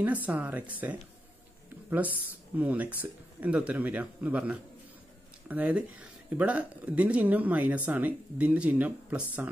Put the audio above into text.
-6x plus 3x എന്താ ഉത്തരം വരിക എന്ന് പറഞ്ഞാൽ, അതായത് ഇവിടെ ഇതിന്റെ ചിഹ്നം മൈനസ് ആണ്, ഇതിന്റെ ചിഹ്നം പ്ലസ് ആണ്.